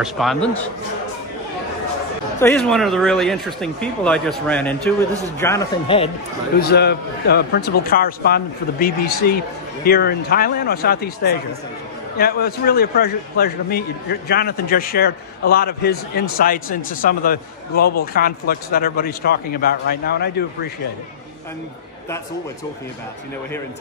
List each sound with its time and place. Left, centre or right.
0.0 s speech: centre
2.4 s speech: centre
6.6 s a man's voice: left